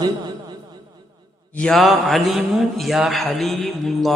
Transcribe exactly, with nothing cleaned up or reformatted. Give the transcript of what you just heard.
யா Aleem யா ஹலீமுல்லாஹ்.